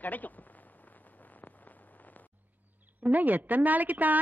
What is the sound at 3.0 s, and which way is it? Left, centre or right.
A woman's voice, right.